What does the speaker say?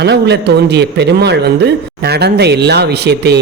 கனவுல தோன்றிய பெருமாள் வந்து நடந்த எல்லா விஷயத்தையும்